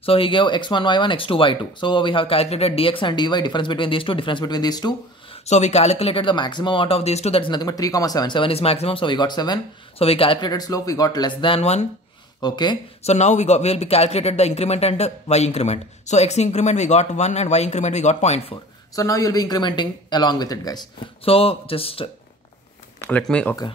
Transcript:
So he gave x1 y1, x2 y2. So we have calculated dx and dy, difference between these two, difference between these two. So we calculated the maximum out of these two, that is nothing but 3, 7. 7 is maximum, so we got 7. So we calculated slope, we got less than 1. Okay, so now we will be calculated the increment and y increment. So x increment we got 1 and y increment we got 0.4. So now you'll be incrementing along with it, guys. So just let me, okay.